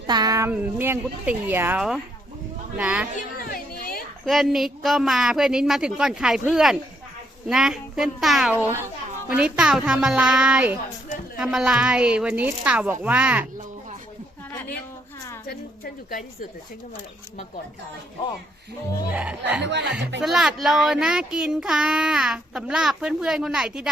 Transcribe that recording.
ตามเมี่ยงก๋วยเตี๋ยว นะ เพื่อนนิดก็มาเพื่อนนิดมาถึงก่อนใครเพื่อน นะ เพื่อนเต่า วันนี้เต่าทำอะไร ทำอะไร วันนี้เต่าบอกว่า ฉันอยู่ไกลที่สุดแต่ฉันก็มาก่อนเขา สลัดโลน่ากินค่ะสำหรับเพื่อนๆคนไหนที่